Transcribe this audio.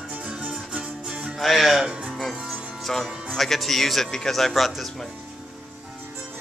So I get to use it because I brought this mic.